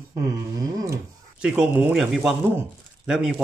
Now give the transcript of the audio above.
ซี่โครงหมูเนี่ยมีความนุ่มและมี